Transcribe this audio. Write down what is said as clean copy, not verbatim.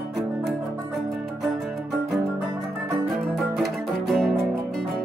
(no speech)